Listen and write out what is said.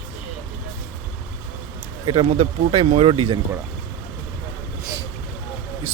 এটার মধ্যে পুরোটাই ময়ূর ডিজাইন করা।